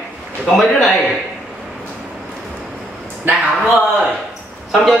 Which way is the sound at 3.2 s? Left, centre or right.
Right.